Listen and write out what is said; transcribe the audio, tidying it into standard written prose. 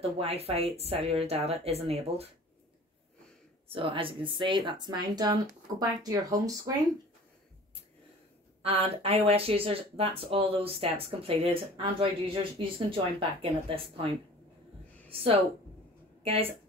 The Wi-Fi cellular data is enabled. So as you can see, that's mine done. Go back to your home screen. And iOS users, that's all those steps completed. Android users, you just can join back in at this point. So guys,